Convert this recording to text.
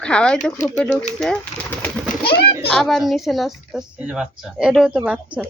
খাওয়াই তো খুপে ঢুকছে, আবার নিচে নাচতেছে। এটাও তো বাচ্চা।